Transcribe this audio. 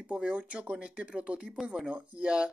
Tipo V8 con este prototipo y bueno, ya.